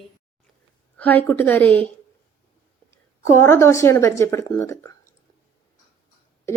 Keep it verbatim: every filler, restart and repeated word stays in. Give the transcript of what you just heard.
Hi കൂട്ടുകാരെ, കോറ ദോശയാണ് പരിചയപ്പെടുത്തുന്നത്.